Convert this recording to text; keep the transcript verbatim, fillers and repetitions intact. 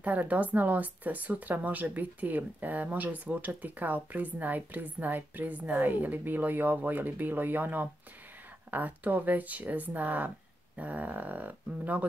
Ta radoznalost sutra može biti, e, može zvučati kao priznaj, priznaj, priznaj, je li bilo i ovo, je li bilo i ono, a to već zna e, mnogo.